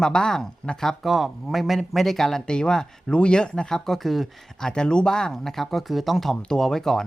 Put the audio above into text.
มาบ้างนะครับ ก็ไม่ได้การันตีว่ารู้เยอะนะครับ ก็คืออาจจะรู้บ้างนะครับ ก็คือต้องถ่อมตัวไว้ก่อน